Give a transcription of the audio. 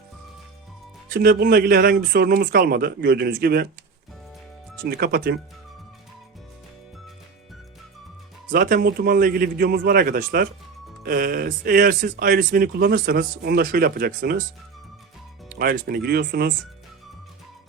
Şimdi bununla ilgili herhangi bir sorunumuz kalmadı. Gördüğünüz gibi. Şimdi kapatayım. Zaten Multiman'la ilgili videomuz var arkadaşlar. Eğer siz Irisman'i kullanırsanız onu da şöyle yapacaksınız. Irisman'e giriyorsunuz.